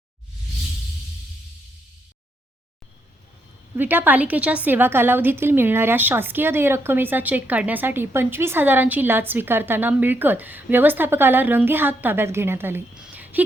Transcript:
विटा पालिकेच्या सेवा कालावधीतील मिळणाऱ्या शासकीय देय रक्कमेचा चेक काढण्यासाठी 25 हजारांची लाच स्वीकारताना मिळकत व्यवस्थापकाला रंगेहात ताब्यात घेण्यात आले. ही.